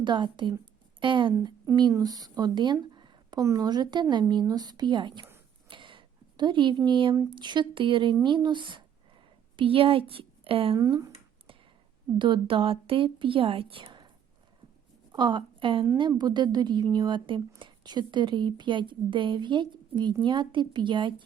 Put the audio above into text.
Додати n мінус 1 помножити на мінус 5. Дорівнює 4 мінус 5n додати 5. А n буде дорівнювати 4 і 5 – 9, відняти 5.